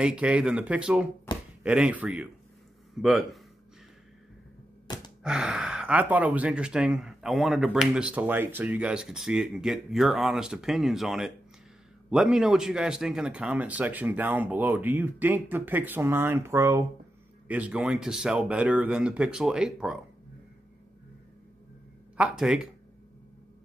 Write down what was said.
8K than the Pixel, it ain't for you. But I thought it was interesting. I wanted to bring this to light so you guys could see it and get your honest opinions on it. Let me know what you guys think in the comment section down below. Do you think the Pixel 9 Pro is going to sell better than the Pixel 8 Pro? Hot take.